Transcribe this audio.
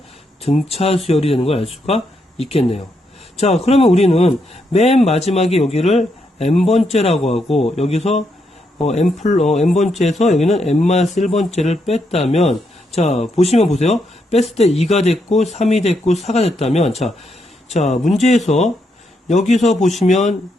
등차 수열이 되는 걸 알 수가 있겠네요. 자, 그러면 우리는 맨 마지막에 여기를 n번째라고 하고 여기서 n번째에서 여기는 n-1번째를 뺐다면, 자, 보시면 보세요. 뺐을 때 2가 됐고 3이 됐고 4가 됐다면, 자, 문제에서 여기서 보시면